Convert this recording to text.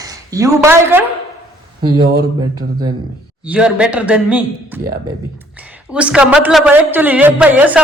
You buy कर। You're better than me. You are better than me. Yeah, baby. उसका मतलब actually विवेक भाई ऐसा।